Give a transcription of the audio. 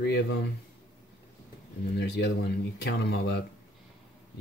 Three of them, and then there's the other one. You count them all up.